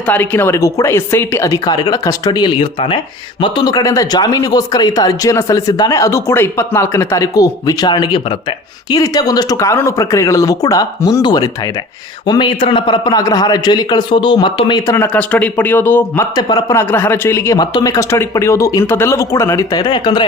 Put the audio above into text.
ತಾರೀಕಿನವರೆಗೂ ಕೂಡ SIT ಅಧಿಕಾರಿಗಳ ಕಸ್ಟಡಿಯಲ್ಲಿ ಇರ್ತಾನೆ. ಮತ್ತೊಂದು ಕಡೆಯಿಂದ ಜಾಮೀನಿಗೋಸ್ಕರ ಈತ ಅರ್ಜಿಯನ್ನು ಸಲ್ಲಿಸಿದ್ದಾನೆ, ಅದು ಕೂಡ 24ನೇ ತಾರೀಕು ವಿಚಾರಣೆಗೆ ಬರುತ್ತೆ. ಈ ರೀತಿಯಾಗಿ ಒಂದಷ್ಟು ಕಾನೂನು ಪ್ರಕ್ರಿಯೆಗಳೆಲ್ಲವೂ ಕೂಡ ಮುಂದುವರಿತಾ ಇದೆ. ಒಮ್ಮೆ ಈತನನ್ನ ಪರಪ್ಪನ ಅಗ್ರಹಾರ ಜೈಲಿಗೆ ಕಳಿಸೋದು, ಮತ್ತೊಮ್ಮೆ ಈತನನ್ನ ಕಸ್ಟಡಿಗೆ ಪಡೆಯೋದು, ಮತ್ತೆ ಪರಪ್ಪನ ಅಗ್ರಹಾರ ಜೈಲಿಗೆ ಮತ್ತೊಮ್ಮೆ ಕಸ್ಟಡಿಗೆ ಪಡೆಯೋದು, ಇಂಥದ್ದೆಲ್ಲವೂ ಕೂಡ ನಡೀತಾ ಇದೆ. ಯಾಕಂದ್ರೆ